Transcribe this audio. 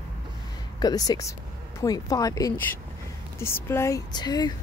Got the 6.5 inch display too.